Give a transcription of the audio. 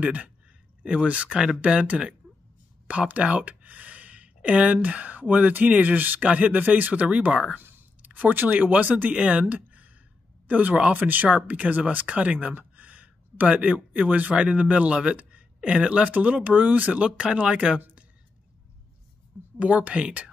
It was kind of bent and it popped out. And one of the teenagers got hit in the face with a rebar. Fortunately, it wasn't the end. Those were often sharp because of us cutting them. But it was right in the middle of it. And it left a little bruise that looked kind of like a war paint.